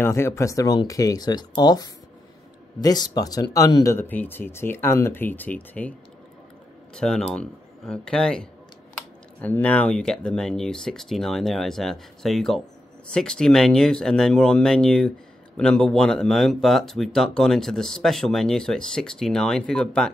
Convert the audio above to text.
And I think I pressed the wrong key. So it's off, this button under the PTT and the PTT. Turn on. Okay. And now you get the menu 69. There it is there. So you've got 60 menus, and then we're on menu number 1 at the moment, but we've gone into the special menu, so it's 69. If you go back